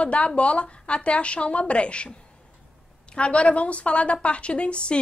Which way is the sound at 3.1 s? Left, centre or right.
Left.